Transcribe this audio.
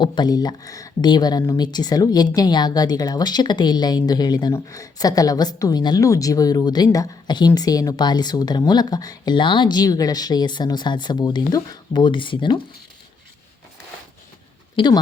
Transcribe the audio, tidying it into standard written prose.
ಒಪ್ಪಲಿಲ್ಲ. ದೇವರನ್ನು ಮೆಚ್ಚಿಸಲು ಯಜ್ಞಯಾಗಾದಿಗಳ ಅವಶ್ಯಕತೆ ಇಲ್ಲ ಎಂದು ಹೇಳಿದನು. ಸಕಲ ವಸ್ತುವಿನಲ್ಲೂ ಜೀವವಿರುವುದರಿಂದ ಅಹಿಂಸೆಯನ್ನು ಪಾಲಿಸುವುದರ ಮೂಲಕ ಎಲ್ಲ ಜೀವಿಗಳ ಶ್ರೇಯಸ್ಸನ್ನು ಸಾಧಿಸಬಹುದೆಂದು ಬೋಧಿಸಿದನು. ಇದು.